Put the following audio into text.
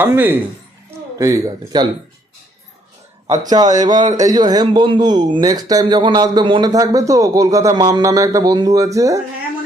আমি ঠিক আছে, চল। আচ্ছা, এবার এই যে হেম বন্ধু, নেক্সট টাইম যখন আসবে মনে থাকবে তো? কলকাতা মাম নামে একটা বন্ধু আছে। হ্যাঁ, মনে।